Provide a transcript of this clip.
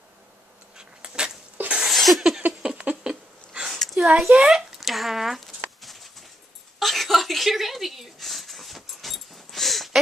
Do you like it? Uh-huh. I gotta get ready.